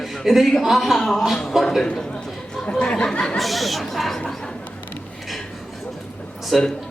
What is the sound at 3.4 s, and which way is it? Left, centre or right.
Speech, centre.